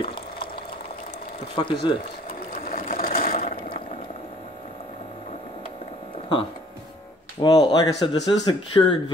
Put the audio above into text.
The fuck is this? Huh. Well, like I said, this is the Keurig.